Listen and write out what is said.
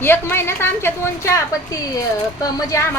एक महिन्यात आमच्या दोन चहा पत्ती म्हणजे आम्हाला.